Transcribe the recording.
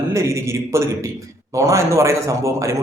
രീതിക്ക് ഇരിപ്പത് കിട്ടി. നുണ എന്ന് പറയുന്ന സംഭവം.